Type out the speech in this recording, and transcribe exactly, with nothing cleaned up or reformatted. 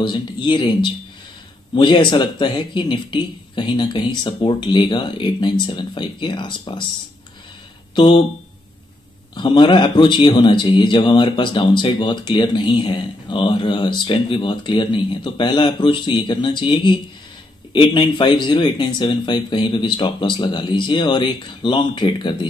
ये रेंज मुझे ऐसा लगता है कि निफ्टी कहीं ना कहीं सपोर्ट लेगा eight nine seven five के आसपास। तो हमारा अप्रोच ये होना चाहिए, जब हमारे पास डाउनसाइड बहुत क्लियर नहीं है और स्ट्रेंथ भी बहुत क्लियर नहीं है, तो पहला अप्रोच तो ये करना चाहिए कि eight nine five zero, eight nine seven five कहीं पे भी स्टॉप लॉस लगा लीजिए और एक लॉन्ग ट्रेड कर दीजिए।